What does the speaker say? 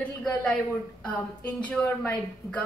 Little girl, I would injure my gum.